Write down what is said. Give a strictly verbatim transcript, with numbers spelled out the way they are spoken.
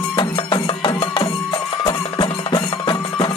(no speech)